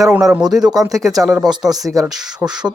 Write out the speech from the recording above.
ওনার মুদি দোকান থেকে চালের বস্তা, সিগারেট, শস্য।